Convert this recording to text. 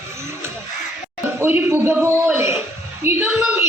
ഒരു പുക പോലെ. ഇതൊന്നും.